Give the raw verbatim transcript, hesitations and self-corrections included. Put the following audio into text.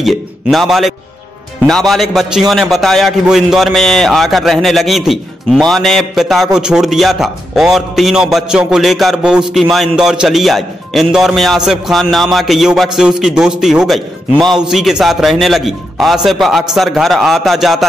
नाबालिग नाबालिग बच्चियों ने बताया कि वो इंदौर में आकर रहने लगी थी। मां ने पिता को छोड़ दिया था और तीनों बच्चों को लेकर वो उसकी मां इंदौर चली आई। इंदौर में आसिफ खान नामक युवक से उसकी दोस्ती हो गई। मां उसी के साथ रहने लगी। आसिफ अक्सर घर आता जाता।